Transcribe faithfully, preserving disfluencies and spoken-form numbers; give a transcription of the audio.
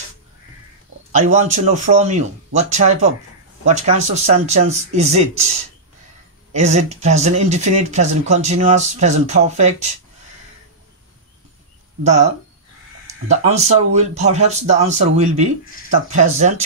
I want to know from you what type of, what kinds of sentence is it? Is it present indefinite, present continuous, present perfect? The, the answer will, perhaps the answer will be the present.